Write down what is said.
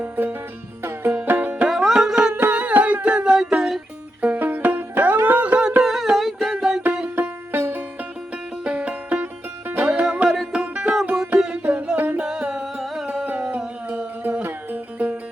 ওখানে আইতে যাইতে, ওখানে আইতে যাইতে, ওই আমার দুঃখ বুদ্ধি গেল না।